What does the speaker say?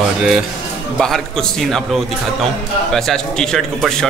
और बाहर का कुछ सीन आप लोगों को दिखाता हूँ। वैसे आज टी शर्ट के ऊपर शर्ट।